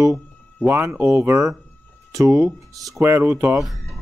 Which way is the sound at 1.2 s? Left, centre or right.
Right.